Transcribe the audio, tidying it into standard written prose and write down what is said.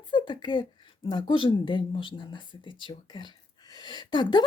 Це таке на кожен день можна носити чокер. Так, давай.